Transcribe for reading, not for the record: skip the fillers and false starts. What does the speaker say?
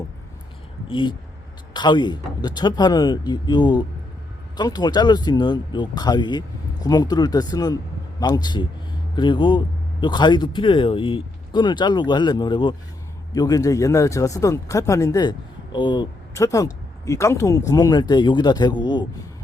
이 가위, 그러니까 철판을 요 깡통을 자를 수 있는 요 가위, 구멍 뚫을 때 쓰는 망치, 그리고 요 가위도 필요해요. 이 끈을 자르고 하려면. 그리고 요게 이제 옛날에 제가 쓰던 칼판인데, 철판 이 깡통 구멍 낼 때 여기다 대고.